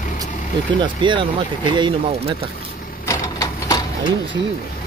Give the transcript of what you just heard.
Es que unas piedras nomás que quería ahí nomás meta. Ahí sí, güey.